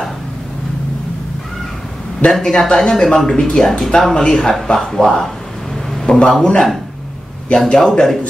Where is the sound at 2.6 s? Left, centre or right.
Centre.